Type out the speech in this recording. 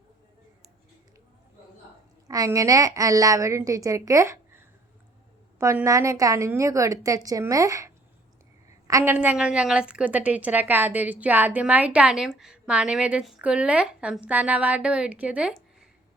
അങ്ങനെ എല്ലാവരും ടീച്ചർക്ക് പൊന്നാനൊക്കെ അണിഞ്ഞു കൊടുത്ത HM. അങ്ങനെ ഞങ്ങൾ ഞങ്ങളെ സ്കൂളത്തെ ടീച്ചറൊക്കെ ആദരിച്ചു. ആദ്യമായിട്ടാണ് മാനവേദൻ സ്കൂളിൽ സംസ്ഥാന അവാർഡ് മേടിച്ചത്.